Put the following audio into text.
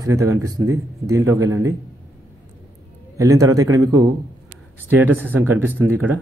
అయితే కనిపిస్తుంది, దీంట్లోకి వెళ్ళండి. వెళ్ళిన తర్వాత ఇక్కడ మీకు స్టేటసెస్ అని కనిపిస్తుంది. ఇక్కడ.